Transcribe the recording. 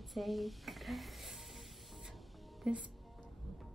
Take this.